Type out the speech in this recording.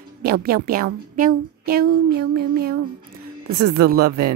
Meow, meow, meow, meow, meow, meow, meow, meow. This is the Love-In.